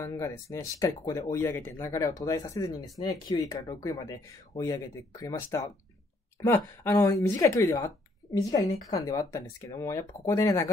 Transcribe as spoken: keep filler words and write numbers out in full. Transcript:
がですね、しっかりここで追い上げて流れを途絶えさせずにですね、きゅういからろくいまで追い上げてくれました。まあ、あの、短い距離では、短いね、区間ではあったんですけども、やっぱここでね、流